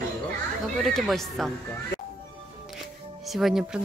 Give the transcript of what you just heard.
너 그렇게 멋있어. Сегодня.